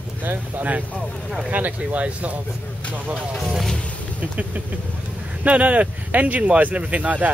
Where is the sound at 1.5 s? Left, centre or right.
Right.